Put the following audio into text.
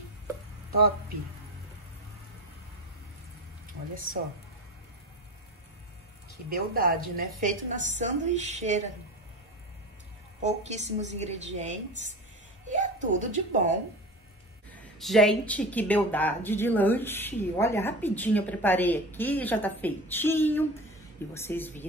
Top! Olha só. Que beldade, né? Feito na sanduicheira. Pouquíssimos ingredientes e é tudo de bom. Gente, que beldade de lanche! Olha, rapidinho eu preparei aqui, já tá feitinho. E vocês viram.